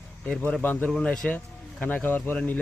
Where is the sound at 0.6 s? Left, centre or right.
Left.